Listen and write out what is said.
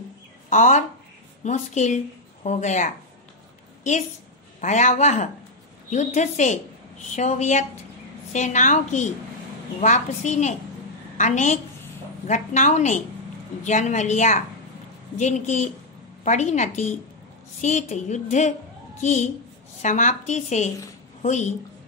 और मुश्किल हो गया। इस भयावह युद्ध से सोवियत सेनाओं की वापसी ने अनेक घटनाओं ने जन्म लिया, जिनकी परिणति शीत युद्ध की समाप्ति से हुई।